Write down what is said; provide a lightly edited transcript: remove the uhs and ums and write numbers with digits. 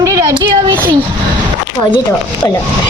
Dia dah ada bateri. Oh, je tak? Alah.